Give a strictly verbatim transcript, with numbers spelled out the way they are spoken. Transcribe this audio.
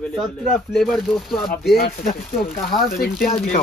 सत्रह फ्लेवर दोस्तों, आप देख सकते हो कहाँ से क्या दिखा।